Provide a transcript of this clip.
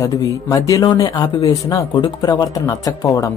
చదివి మధ్యలోనే ఆపివేసిన కొడుకు ప్రవర్తన నచ్చకపోవడం.